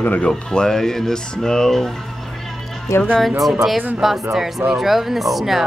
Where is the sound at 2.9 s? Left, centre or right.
Left.